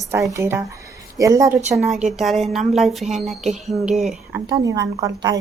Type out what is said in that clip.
ಇದ್ದೀರಾ. ಎಲ್ಲರೂ ಚೆನ್ನಾಗಿದ್ದಾರೆ, ನಮ್ಮ ಲೈಫ್ ಏನಕ್ಕೆ ಹೀಗೆ ಅಂತ ನೀವು ಅಂದ್ಕೊಳ್ತಾ.